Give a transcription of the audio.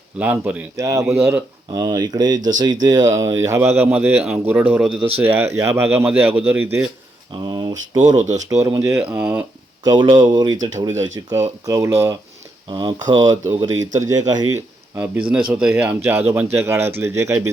लहानपणी. त्या अगोदर इकडे जसं इथे ह्या भागामध्ये गुरंढोरं होते, तसं या भागामध्ये अगोदर इथे स्टोअर होतं. स्टोअर म्हणजे कौलं वगैरे इथे ठेवली जायची. कौलं, खत वगैरे इतर जे काही बिझनेस होतं, हे आमच्या आजोबांच्या काळातले जे काही.